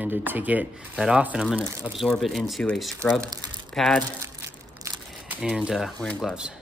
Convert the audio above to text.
To get that off, and I'm gonna absorb it into a scrub pad and wearing gloves.